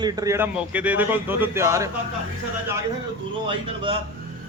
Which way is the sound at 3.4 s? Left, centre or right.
Centre.